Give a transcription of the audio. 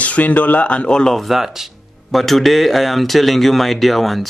swindler and all of that. But today I am telling you, my dear ones,